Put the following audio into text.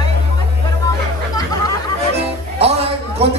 Alright, konti.